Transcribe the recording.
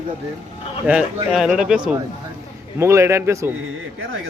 হ্যাঁ, এটা বেসুম মোগলাই, এটা বেসুম।